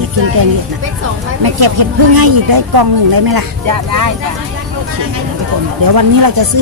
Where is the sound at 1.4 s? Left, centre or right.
Right.